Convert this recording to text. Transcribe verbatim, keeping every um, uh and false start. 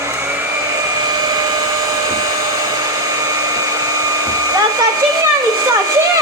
Ya saçım yani saçım.